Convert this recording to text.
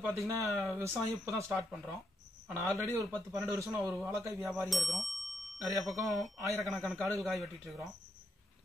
பார்த்தீங்கன்னா விவசாயம் இப்போ தான் ஸ்டார்ட் பண்ணுறோம். ஆனால் ஆல்ரெடி ஒரு 10-12 வருஷம் நான் ஒரு வாழைக்காய் வியாபாரியாக இருக்கிறோம். நிறையா பக்கம் ஆயிரக்கணக்கான காடுகள் காய் வெட்டிகிட்டு இருக்கிறோம்.